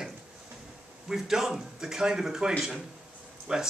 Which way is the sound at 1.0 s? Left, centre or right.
Centre.